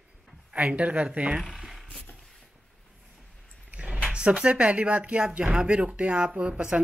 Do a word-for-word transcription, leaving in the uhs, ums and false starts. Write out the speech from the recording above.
Enter करते हैं। सबसे पहली बात कि आप जहाँ भी रुकते हैं आप पसंद।